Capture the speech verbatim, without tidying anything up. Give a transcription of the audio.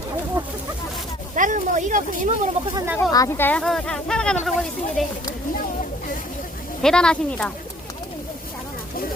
나는 뭐 이거 이 몸으로 먹고 산다고. 아, 진짜요? 어, 다 살아가는 방법이 있습니다. 대단하십니다.